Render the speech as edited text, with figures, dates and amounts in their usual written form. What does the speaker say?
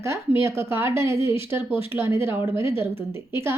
మీ యొక్క కార్డు అనేది రిజిస్టర్ పోస్ట్లో అనేది రావడం అయితే జరుగుతుంది. ఇక